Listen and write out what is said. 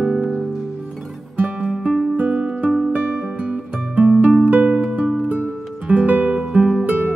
(no speech)